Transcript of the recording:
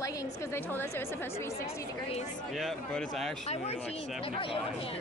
Leggings because they told us it was supposed to be 60 degrees. Yeah, but it's actually like 75.